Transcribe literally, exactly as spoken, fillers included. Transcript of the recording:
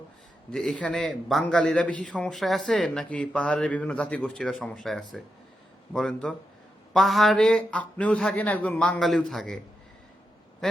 যে এখানে বাঙালিরা বেশি সমস্যায় আছে নাকি পাহাড়ের বিভিন্ন জাতিগোষ্ঠীরা সমস্যায় আছে, বলেন তো? পাহাড়ে আপনিও থাকেন, একজন বাঙালিও থাকে। তাই।